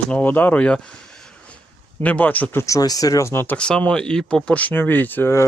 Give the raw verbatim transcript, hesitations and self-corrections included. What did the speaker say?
Новодару я не бачу тут чогось серйозного. Так само і по поршньовій.